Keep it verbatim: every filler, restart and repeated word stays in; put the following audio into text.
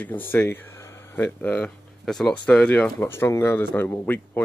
You can see it, uh, it's a lot sturdier, a lot stronger, there's no more weak points.